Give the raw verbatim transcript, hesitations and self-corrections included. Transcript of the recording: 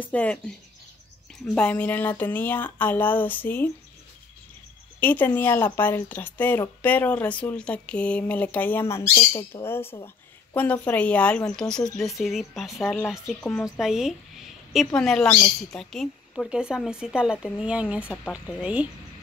Este, vaya, miren, la tenía al lado así y tenía a la par el trastero, pero resulta que me le caía manteca y todo eso, va, cuando freía algo. Entonces decidí pasarla así como está allí y poner la mesita aquí, porque esa mesita la tenía en esa parte de ahí.